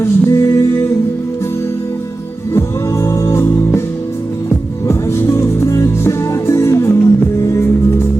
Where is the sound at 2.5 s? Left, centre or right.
Left.